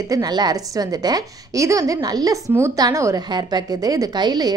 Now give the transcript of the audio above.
நல்லா அரைச்சிட்டு வந்துட்டேன். இது வந்து நல்ல ஸ்மூத்தான ஒரு ஹேர் பேக். இது கையில்.